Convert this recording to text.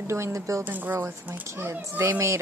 Doing the build and grow with my kids. They made